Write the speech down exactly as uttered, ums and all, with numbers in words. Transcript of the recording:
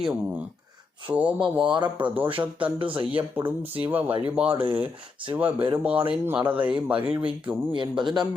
சோமவார பிரதோஷத்தன்று செய்யப்படும் சிவ வழிபாடு சிவபெருமானின் மனதை மகிழ்விக்கும் என்பது நம்பிக்கை.